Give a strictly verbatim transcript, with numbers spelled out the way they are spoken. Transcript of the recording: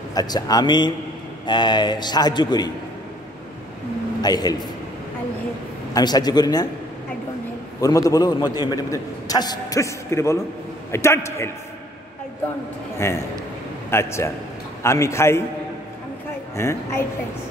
আচ্ছা, আমি আহ, সাহায্য করি। I help. I help. আমি সাহায্য করি না। I don't help. ওর মতো বলো, ওর মতো, এর মধ্যে ঠাস ঠুস করে বলো, I don't help. I don't help. হ্যাঁ, আচ্ছা, আমি খাই। আমি খাই। হ্যাঁ। I eat rice.